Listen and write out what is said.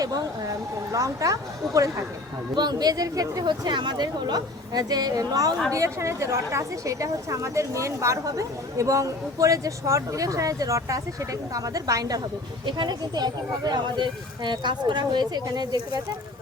এবং লংটা উপরে থাকে। এবং বেজের ক্ষেত্রে হচ্ছে আমাদের হলো যে লং ডিরেকশনের যে রডটা আছে সেটা হচ্ছে আমাদের মেন বার হবে এবং উপরে যে শর্ট ডিরেকশনের যে রডটা আছে সেটা কিন্তু আমাদের বাইন্ডার হবে। এখানে কিন্তু একইভাবে আমাদের কাজ করা হয়েছে, এখানে দেখতে পাচ্ছেন।